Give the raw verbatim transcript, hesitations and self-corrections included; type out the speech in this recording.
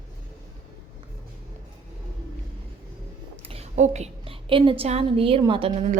Okay, ಎನ್ನ channel air ಮಾತ.